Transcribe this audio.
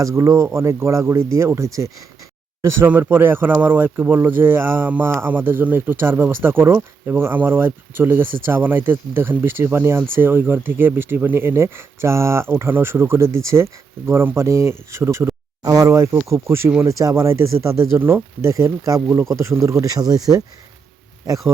গাছগুলো অনেক গড়াগড়ি দিয়ে উঠেছে। পরিশ্রমের পরে এখন আমার ওয়াইফকে বলল যে মা, আমাদের জন্য একটু চার ব্যবস্থা করো। এবং আমার ওয়াইফ চলে গেছে চা বানাইতে। দেখেন বৃষ্টির পানি আনছে ওই ঘর থেকে, বৃষ্টির পানি এনে চা ওঠানো শুরু করে দিচ্ছে, গরম পানি শুরু শুরু। আমার ওয়াইফও খুব খুশি মনে চা বানাইতেছে তাদের জন্য। দেখেন কাপগুলো কত সুন্দর করে সাজাইছে। এখন।